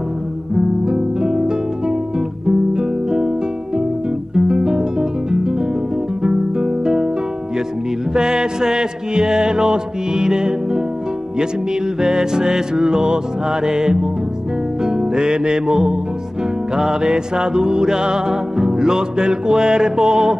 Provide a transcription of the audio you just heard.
10.000 veces que los tiren, 10.000 veces los haremos. Tenemos cabeza dura, los del cuerpo.